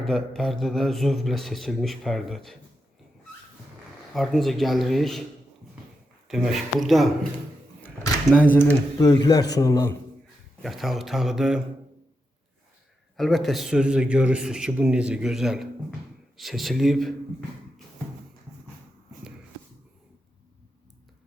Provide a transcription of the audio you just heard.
Pərdə də zövqlə seçilmiş pərdədir. Ardınca gəlirik. Demək, burada mənzilin böyüklər üçün olan yataq otağıdır. Əlbəttə siz özünüz də görürsünüz ki, bu necə gözəl seçilib.